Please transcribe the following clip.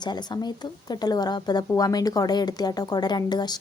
ചില സമയത്ത് കിട്ടൽ കുറവാണ്. അപ്പോൾ ഇതാ പോകാൻ വേണ്ടി കുട എടുത്ത് കേട്ടോ. കുട രണ്ട്.